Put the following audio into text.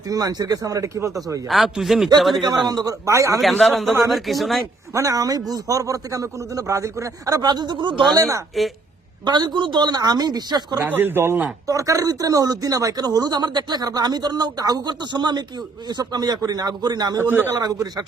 তুমি মানুষের কাছে আমরা এটা কি বলতেছো ভাইয়া? আর তুই যে মিথ্যাবাদী, তুমি ক্যামেরা বন্ধ করো ভাই, আমি বিশ্বাস ক্যামেরা বন্ধ করো, আমি করবার কিছু নাই। মানে আমি বুঝ হওয়ার পর থেকে আমি কোনোদিনও ব্রাজিল করি না। আরে ব্রাজিল তো কোনো দলে না, ব্রাজিল কোনো দল না। আমি বিশ্বাস করো, ব্রাজিল দল না। তরকারির ভিতরে আমি হলুদ দিই না ভাই, কেন হলুদ আমার দেখলে খারাপ না। আমি ধরেন না আগু করতে সময় আমি এসব আমি ইয়া করি না, আগু করি না, আমি অন্য কালার আগু করি।